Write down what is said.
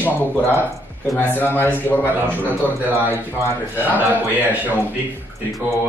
M-am bucurat că mi-a semnat, mai ales că e vorba de un jucător de la echipa mea preferată. Dacă o iei așa un pic, tricoul.